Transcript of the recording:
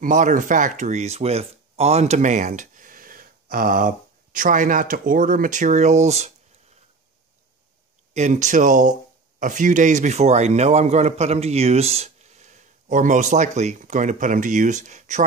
Modern factories with on demand. Try not to order materials until a few days before I know I'm going to put them to use, or most likely going to put them to use.